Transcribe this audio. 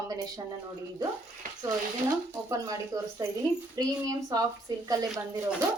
Combination ನೋಡಿ ಇದು. So ಇದನ್ನು ಓಪನ್ ಮಾಡಿ ತೋರಿಸ್ತಾ ಇದ್ದೀನಿ. ಪ್ರೀಮಿಯಂ ಸಾಫ್ಟ್ ಸಿಲ್ಕಲ್ಲೇ ಬಂದಿರೋದು.